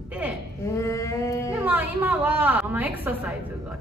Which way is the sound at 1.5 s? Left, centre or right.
Centre.